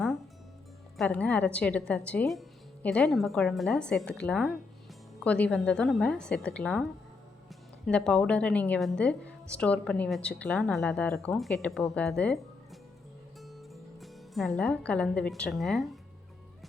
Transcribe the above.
பாருங்கள், அரைச்சி எடுத்தாச்சு. இதை நம்ம குழம்புல சேர்த்துக்கலாம். கொதி வந்ததும் நம்ம சேர்த்துக்கலாம். இந்த பவுடரை நீங்கள் வந்து ஸ்டோர் பண்ணி வச்சுக்கலாம், நல்லா தான் இருக்கும், கெட்டு போகாது. நல்லா கலந்து விட்டுருங்க.